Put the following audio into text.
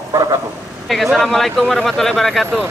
Wabarakatuh. Assalamualaikum warahmatullahi wabarakatuh.